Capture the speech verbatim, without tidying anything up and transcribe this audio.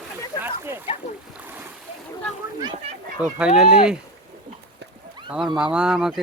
তো ফাইনালি আমার মামা আমাকে।